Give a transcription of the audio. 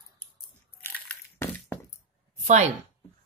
5.